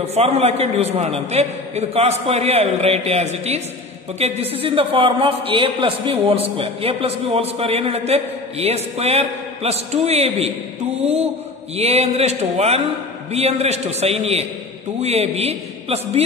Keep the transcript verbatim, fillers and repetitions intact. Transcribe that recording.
Formula ಹಾಕೊಂಡು use ಮಾಡೋಣಂತೆ. ಇದು cos square A I will write as it is. Okay, this is in the form of a plus b whole square. A plus b whole square ಏನು ಹೇಳುತ್ತೆ? A square plus two a b. Two a ಅಂದ್ರೆ ಎಷ್ಟು? One. B ಅಂದ್ರೆ ಎಷ್ಟು? Sine A. Two a b plus b.